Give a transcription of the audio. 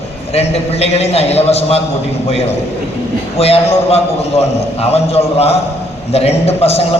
ரெண்டு பிள்ளைகளையும் நான் இலவசமாக கூட்டின்னு போயிடும், இப்போ 200 ரூபா கொடுங்கன்னு. அவன் சொல்கிறான், இந்த ரெண்டு பசங்களை.